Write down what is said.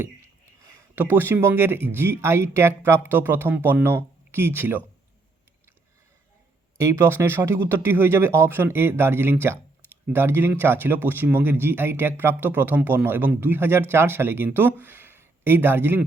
তো পশ্চিমবঙ্গের GI tag প্রাপ্ত প্রথম পণ্য কী ছিল? এই প্রশ্নের সঠিক উত্তরটি হয়ে যাবে অপশন এ, দার্জিলিং চা। দার্জিলিং চা ছিল পশ্চিমবঙ্গের জিআই ট্যাগ প্রাপ্ত প্রথম পণ্য এবং 2004 সালে কিন্তু এই দার্জিলিং।